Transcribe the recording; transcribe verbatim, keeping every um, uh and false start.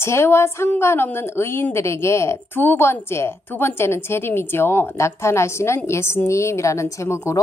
죄와 상관없는 의인들에게 두 번째, 두 번째는 재림이죠. 나타나시는 예수님이라는 제목으로.